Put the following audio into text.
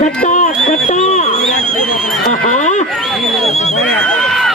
కట్టా కట్టా. ఆహా.